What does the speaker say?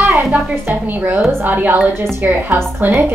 Hi, I'm Dr. Stephanie Rose, audiologist here at House Clinic.